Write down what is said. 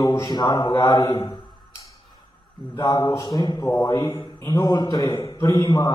Usciranno magari da agosto in poi. Inoltre, prima